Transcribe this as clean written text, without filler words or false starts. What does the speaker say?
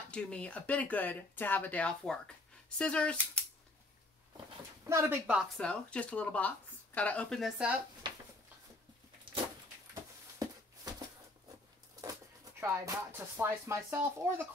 Do me a bit of good to have a day off work. Scissors. Not a big box though, just a little box. Gotta open this up. Try not to slice myself or the